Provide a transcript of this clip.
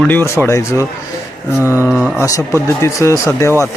कोंडीवर सोडायचं, अशा पद्धतीचं सध्या.